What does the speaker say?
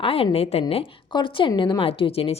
ആ എണ്ണയിൽ തന്നെ കുറച്ച് എണ്ണയൊന്ന് മാറ്റി വെച്ചതിന്.